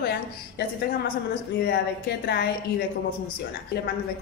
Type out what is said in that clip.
Vean y así tengan más o menos una idea de qué trae y de cómo funciona. Le manden de